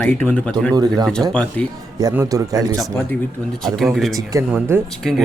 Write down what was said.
Night வந்து பார்த்தீங்கன்னா 90 gram. Chapati. 201 calories. Chapati with வந்து சிக்கன் கிரேவி. வந்து சிக்கன் வந்து சிக்கன்.